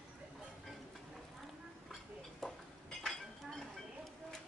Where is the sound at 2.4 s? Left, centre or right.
Centre.